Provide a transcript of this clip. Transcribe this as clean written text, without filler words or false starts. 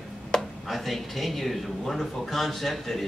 I think tenure is a wonderful concept that is.